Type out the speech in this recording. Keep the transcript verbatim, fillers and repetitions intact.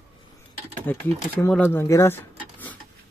Aquí pusimos las mangueras.